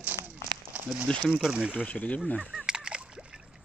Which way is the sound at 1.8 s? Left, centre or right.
Left.